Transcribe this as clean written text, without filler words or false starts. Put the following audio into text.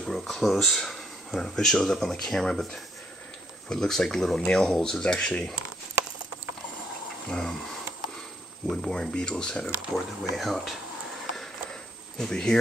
Real close. I don't know if it shows up on the camera, but what looks like little nail holes is actually woodboring beetles that have bored their way out. Over here,